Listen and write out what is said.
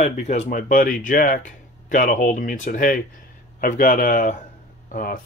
Because my buddy Jack got a hold of me and said, hey, I've got a